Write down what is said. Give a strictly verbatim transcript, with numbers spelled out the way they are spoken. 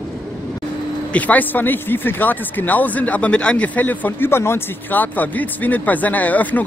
Ich weiß zwar nicht, wie viel Grad es genau sind, aber mit einem Gefälle von über neunzig Grad war Vildsvinet bei seiner Eröffnung